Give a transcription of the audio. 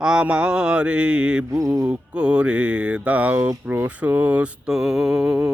আমার এই বুক করে দাও প্রশস্ত।